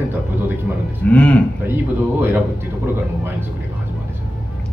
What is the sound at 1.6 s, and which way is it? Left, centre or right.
Speech, centre.